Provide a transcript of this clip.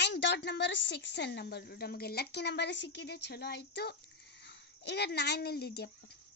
9 dot number 6 number. ನಮಗೆ lucky number ಸಿಕ್ಕಿದೆ, ಚಲೋ ಆಯಿತು. ಈಗ 9 ಎಲ್ಲಿದೆಯಪ್ಪ?